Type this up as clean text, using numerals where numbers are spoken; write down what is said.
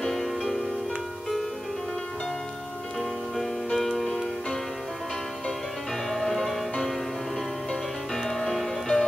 (no speech)